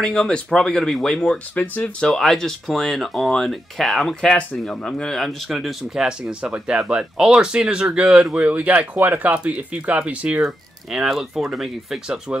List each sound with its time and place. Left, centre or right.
0.0 s speech: centre
8.4 s speech: centre